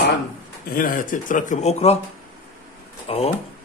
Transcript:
طبعا هنا هتتركب أكرة اهو.